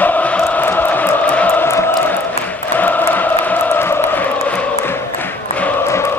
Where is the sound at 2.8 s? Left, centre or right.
Left.